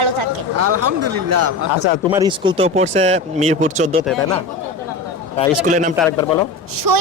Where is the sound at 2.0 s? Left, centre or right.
Centre.